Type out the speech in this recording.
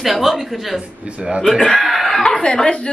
Said, well, we could just. He said, I take. He said, let's just.